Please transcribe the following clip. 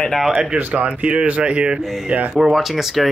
Right now, Edgar's gone. Peter is right here. Hey. Yeah, we're watching a scary